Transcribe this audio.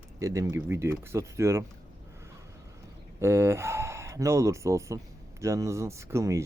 Dediğim gibi videoyu kısa tutuyorum. Ne olursa olsun canınızın sıkılmayacağı.